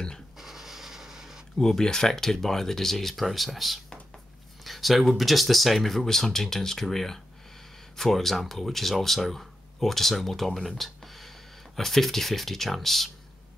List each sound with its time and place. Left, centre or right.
0.4 s scratch: centre
1.6 s speech: centre
11.7 s speech: centre